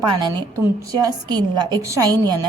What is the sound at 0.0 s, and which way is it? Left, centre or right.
A woman's voice, centre.